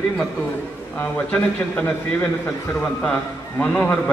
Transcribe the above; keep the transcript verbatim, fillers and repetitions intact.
ಮತ್ತು ವಚನ ಚಿಂತನ ಸೇವೆಯನ್ನು ಸಲ್ಲಿಸಿರುವಂಥ ಮನೋಹರ್.